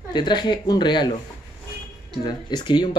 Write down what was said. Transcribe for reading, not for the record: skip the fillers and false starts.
Te traje un regalo. Escribí un par